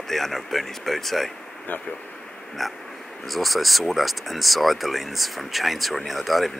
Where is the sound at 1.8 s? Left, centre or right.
Centre.